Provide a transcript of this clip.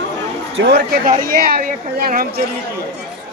जोर के धरिए और 1000 हमसे लीजिए।